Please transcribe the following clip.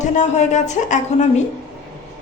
নেওয়া হয়ে গেছে। এখন আমি